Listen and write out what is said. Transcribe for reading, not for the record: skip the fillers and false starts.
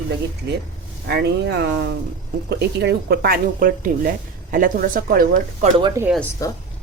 फुलं घेतली आहेत आणि एकीकडे पाणी उकळत ठेवलं आहे. ह्याला थोडंसं कडवट हे असतं.